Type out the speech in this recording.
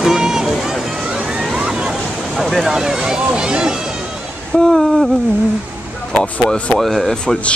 I've been on it. Oh, voll, voll, voll.